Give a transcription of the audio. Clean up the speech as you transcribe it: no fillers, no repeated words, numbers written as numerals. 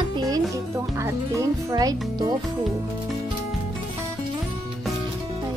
Natin itong ating fried tofu.